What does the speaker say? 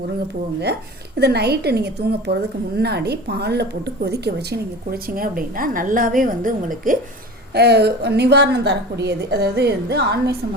முருங்கைப்பூவுங்க. இதை நைட்டு நீங்கள் தூங்க போகிறதுக்கு முன்னாடி பாலில் போட்டு கொதிக்க வச்சு நீங்கள் குடிச்சிங்க அப்படின்னா நல்லாவே வந்து உங்களுக்கு நிவாரணம் தரக்கூடியது. அதாவது வந்து ஆண்மை.